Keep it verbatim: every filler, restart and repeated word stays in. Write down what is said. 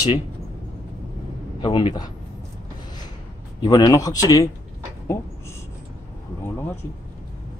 해봅니다. 이번에는 확실히 어? 울렁울렁하지.